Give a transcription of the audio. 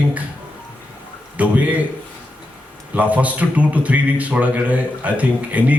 The way first 2 to 3 weeks ಒಳಗಡೆ, I think any.